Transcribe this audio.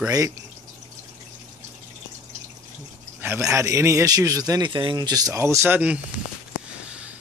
Great. Haven't had any issues with anything, just all of a sudden.